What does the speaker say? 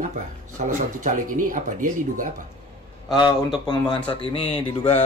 Apa? Salah satu caleg ini apa? Dia diduga apa? Untuk pengembangan saat ini diduga